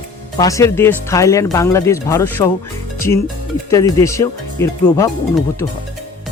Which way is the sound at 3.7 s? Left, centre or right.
Centre.